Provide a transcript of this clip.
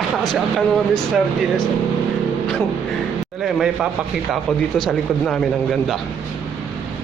Kasi ang tanong Mr. GS. Dali, may papakita ako dito sa likod namin, ang ganda.